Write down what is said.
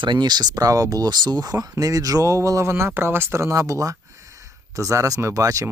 Раніше справа було сухо, не віджовувала вона, права сторона була. То зараз ми бачимо.